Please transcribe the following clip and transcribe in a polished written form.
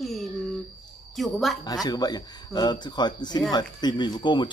Thì chưa có bệnh. À, chưa có bệnh à? Xin hỏi tỉ mỉ của cô một.